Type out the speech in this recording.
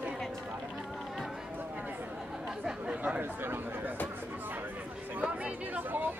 You want me to do the whole